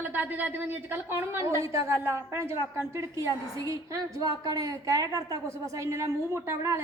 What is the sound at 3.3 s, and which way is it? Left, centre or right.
A woman's voice, right.